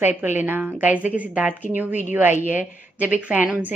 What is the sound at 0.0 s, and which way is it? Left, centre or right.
A woman's voice, right.